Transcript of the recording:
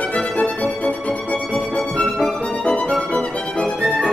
(no speech)